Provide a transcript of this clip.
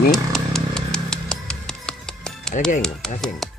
Ini. Lagi, lagi.